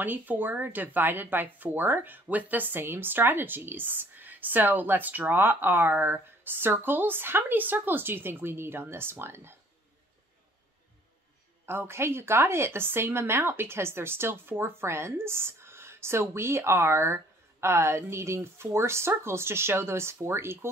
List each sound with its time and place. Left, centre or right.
0.0 s speech: right
11.6 s a woman's voice: right